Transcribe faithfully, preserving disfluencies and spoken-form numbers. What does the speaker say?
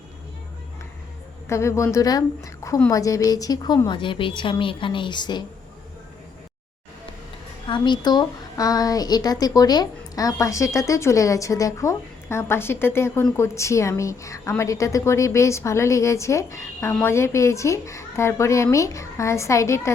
তবে বন্ধুরা, খুব মজা পেয়েছি, খুব মজা পেয়েছি আমি এখানে এসে। আমি তো এটাতে করে পাশেরটাতেও চলে গেছে, দেখো পাশেরটাতে এখন করছি আমি। আমার এটাতে করে বেশ ভালো লেগেছে, মজা পেয়েছি। তারপরে আমি সাইডেরটা।